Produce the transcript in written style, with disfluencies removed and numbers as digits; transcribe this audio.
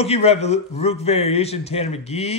Rookie Variation, Tanner McKee.